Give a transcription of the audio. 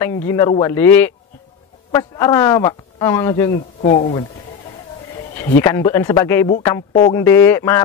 Tèngghina rowa, Lè'. Pas arapa? Ama ngajhâk engko', bân. Iyâ kan bâ'ân sebagai ibu kampong, Dek.